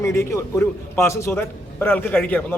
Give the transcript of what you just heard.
മീഡിയയ്ക്ക് ഒരു pass, so that ഒരാൾക്ക് കഴിക്കാം.